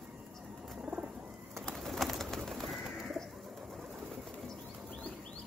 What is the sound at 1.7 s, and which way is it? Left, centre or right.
Bird, centre.